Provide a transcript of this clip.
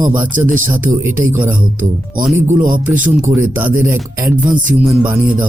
বাচ্চাদের সাথেও এটাই করা হতো। অনেকগুলো অপারেশন করে তাদের এক অ্যাডভান্স হিউম্যান বানিয়ে দেওয়া।